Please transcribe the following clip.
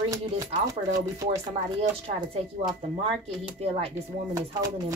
Bring you this offer though before somebody else try to take you off the market. He feel like this woman is holding him.